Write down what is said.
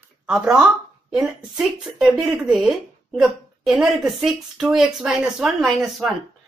அப்புறம் 6 எப்படி இருக்குது? இங்க என்ன இருக்கு? 6 2x minus 1 minus 1.